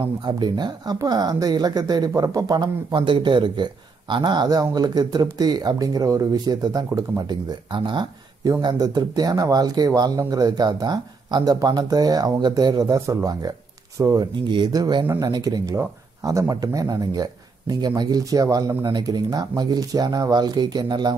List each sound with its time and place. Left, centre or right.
0.2 s a woman's voice: right
8.5 s speech: right
14.2 s a woman's voice: right
16.2 s speech: right
18.9 s a woman's voice: right